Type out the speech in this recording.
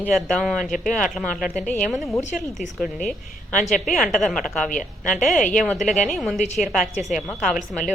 చేద్దాం అని చెప్పి అట్లా మాట్లాడుతుంటే ఏముంది 3 చీరలు తీసుకోండి అని చెప్పి అంటదనమాట కావ్య. అంటే ఏం వద్దులే కానీ ముందు ఈ చీర ప్యాక్ చేసేయమ్మా, కావలసి మళ్ళీ.